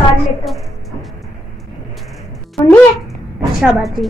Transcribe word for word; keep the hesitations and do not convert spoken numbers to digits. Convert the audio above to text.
लेता हूँ। मम्मी। शाबाश जी।